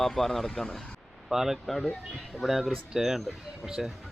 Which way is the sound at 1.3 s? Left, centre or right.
Centre.